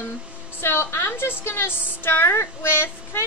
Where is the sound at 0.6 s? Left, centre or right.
Left.